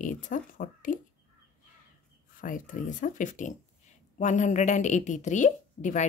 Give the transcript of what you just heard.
8s are 40, 5 3s are 15. 183 divided